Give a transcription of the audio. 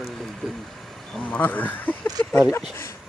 අම්මා. හරි.